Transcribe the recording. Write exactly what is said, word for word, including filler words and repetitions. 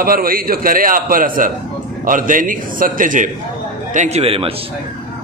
खबर वही जो करे आप पर असर और दैनिक सत्यझेप। Thank you very much.